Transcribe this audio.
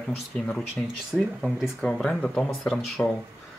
Мужские наручные часы от английского бренда Thomas Earnshaw.